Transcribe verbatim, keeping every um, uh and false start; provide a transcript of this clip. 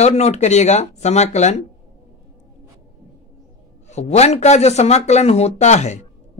और नोट करिएगा, समाकलन वन का जो समाकलन होता है।